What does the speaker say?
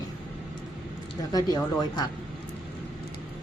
แล้วก็เดี๋ยวโรยผัก